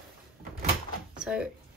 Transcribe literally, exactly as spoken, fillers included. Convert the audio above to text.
So.